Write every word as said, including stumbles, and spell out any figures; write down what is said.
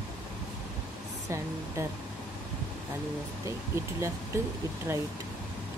Centre అని వస్తే ఇటు లెఫ్ట్, ఇటు రైట్.